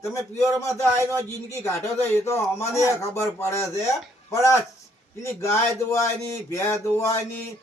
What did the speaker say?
તમે પિયોરમાં તો આવીને જિંદગી કાઢો છો એ તો અમને ખબર પડે છે, પણ આ પેલી ગાય દોવાની, ભેં દોવાની.